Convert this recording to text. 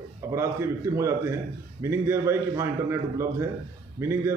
अपराध के विक्टिम हो जाते हैं। Meaning there by कि वहाँ इंटरनेट उपलब्ध है, मीनिंग there.